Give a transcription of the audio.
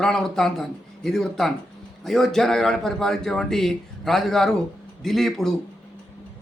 పురాణ వృత్తాంతాన్ని, ఇది వృత్తాన్ని. అయోధ్య నగరాన్ని పరిపాలించేటువంటి రాజుగారు దిలీపుడు.